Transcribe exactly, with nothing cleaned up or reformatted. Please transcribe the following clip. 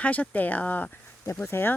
하셨대요. 네, 보세요.